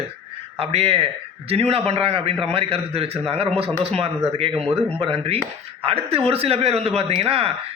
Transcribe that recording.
அப்படியே ஜென்யூனாக பண்ணுறாங்க அப்படின்ற மாதிரி கருத்து தெரிவிச்சிருந்தாங்க. ரொம்ப சந்தோஷமாக இருந்தது அதை கேட்கும்போது. ரொம்ப நன்றி. அடுத்து ஒரு சில பேர் வந்து பார்த்தீங்கன்னா,